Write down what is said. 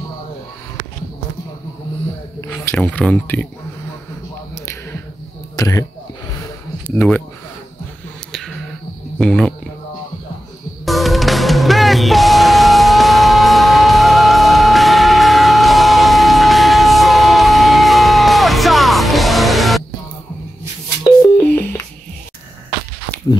Siamo pronti. 3, 2, 1.